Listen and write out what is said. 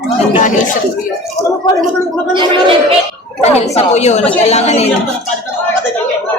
Dahil sa buyo. Dahil sa buyo, nag-alanganin.